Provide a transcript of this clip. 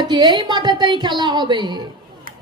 এই মাঠেতেই খেলা হবে।